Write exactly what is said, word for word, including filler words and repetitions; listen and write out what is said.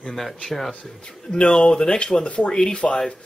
In that chassis. No, the next one, the four eighty-five.